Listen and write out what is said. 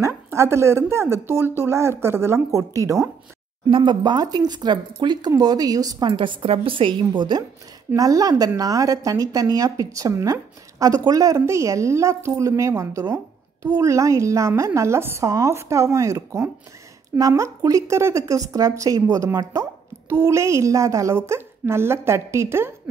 அதிலிருந்து அந்த தூள் தூளாக இருக்கிறதெல்லாம் கொட்டிடும். நம்ம பாத்திங் ஸ்க்ரப் குளிக்கும்போது யூஸ் பண்ணுற ஸ்க்ரப் செய்யும்போது நல்லா அந்த நாரை தனித்தனியாக பிச்சோம்னா அதுக்குள்ளே இருந்து எல்லா தூளுமே வந்துடும். தூள்லாம் இல்லாமல் நல்லா சாஃப்டாகவும் இருக்கும். நம்ம குளிக்கிறதுக்கு ஸ்க்ரப் செய்யும்போது மட்டும் தூளே இல்லாத அளவுக்கு நல்லா தட்டிட்டு.